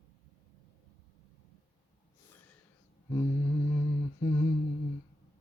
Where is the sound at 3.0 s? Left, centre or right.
Centre.